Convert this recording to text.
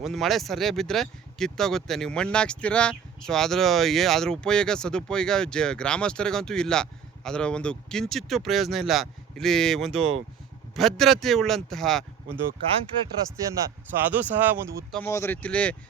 ಒಂದು ಮಳೆ ಸರಿಯಾಗಿ ಬಿದ್ದರೆ ಕಿತ್ತೋಗುತ್ತೆ. ನೀವು ಮಣ್ಣು ಹಾಕ್ಸ್ತೀರಾ, ಸೊ ಅದ್ರ ಉಪಯೋಗ ಸದುಪಯೋಗ ಗ್ರಾಮಸ್ಥರಿಗಂತೂ ಇಲ್ಲ, ಅದರ ಒಂದು ಕಿಂಚಿತ್ತೂ ಪ್ರಯೋಜನ ಇಲ್ಲ. ಇಲ್ಲಿ ಒಂದು ಭದ್ರತೆ ಉಳ್ಳಂತಹ ಒಂದು ಕಾಂಕ್ರೀಟ್ ರಸ್ತೆಯನ್ನು, ಸೊ ಅದು ಸಹ ಒಂದು ಉತ್ತಮವಾದ ರೀತಿಯಲ್ಲಿ.